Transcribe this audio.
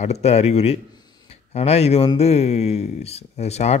அடுத்த அறிகுறி. ஆனால் இது வந்து ஷார்ட்.